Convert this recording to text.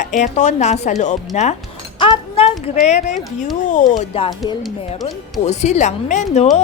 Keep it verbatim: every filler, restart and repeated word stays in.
Eto, nasa loob na at nagre-review dahil meron po silang menu.